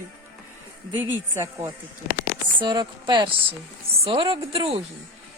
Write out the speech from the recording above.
Дивіться, котики, 41-й, 42-й.